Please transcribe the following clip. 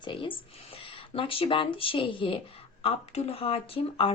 Nakşibendi Şeyhi Abdülhakim.